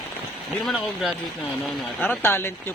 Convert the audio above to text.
Hindi naman ako graduate ng ano, Parang talent nyo.